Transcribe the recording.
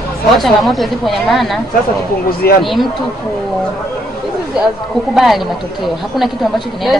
Kwa hiyo changamoto zipo ya maana Sasa tupunguziane. Ni mtu kukubali matokeo. Hakuna kitu ambacho kinaenda.